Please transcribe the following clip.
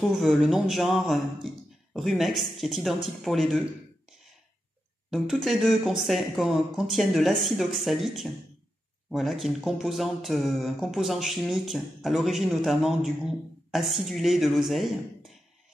Trouve le nom de genre Rumex qui est identique pour les deux. Donc toutes les deux contiennent de l'acide oxalique, voilà, qui est un composant chimique à l'origine notamment du goût acidulé de l'oseille.